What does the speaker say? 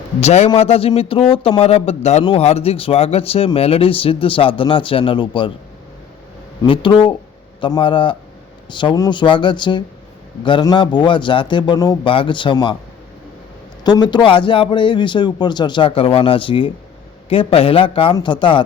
જય માતાજી મિત્રો, તમારા બધાનું હાર્દિક સ્વાગત છે મેલડી સિદ્ધ સાધના ચેનલ ઉપર. મિત્રો, તમારા સૌનું સ્વાગત છે ઘરના ભુવા જાતે બનો ભાગ 6માં. તો મિત્રો, આજે આપણે એ વિષય ઉપર ચર્ચા કરવાના છીએ કે પહેલાં કામ થતા.